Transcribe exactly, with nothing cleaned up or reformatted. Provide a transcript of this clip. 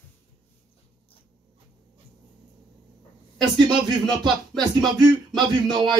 Est-ce qu'il m'a vivre dans pas, est-ce qu'il m'a vivre, m'a vivre dans?